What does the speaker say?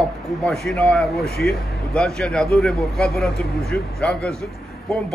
Cu mașina aia roșie, cu Dacia, ne-a dus remorcat până în Târgu Jiu și am găsit pompa.